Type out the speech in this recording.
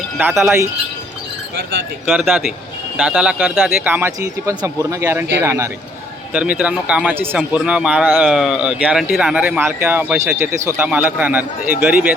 दातालाही करदाते. दाताला करदाते. कामाची हिची पण संपूर्ण गॅरंटी राहणार आहे. तर मित्रांनो, कामाची संपूर्ण गॅरंटी राहणार आहे. मालक्या पैशाचे ते स्वतः मालक राहणार. ते गरीब आहेत.